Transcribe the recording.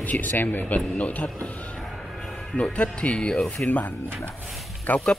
Chị xem về phần nội thất. Nội thất thì ở phiên bản cao cấp.